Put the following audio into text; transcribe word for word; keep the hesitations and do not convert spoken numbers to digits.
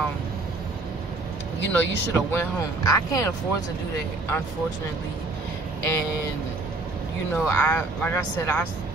Um, you know, you should have went home. I can't afford to do that, unfortunately. And, you know, I, like I said, I,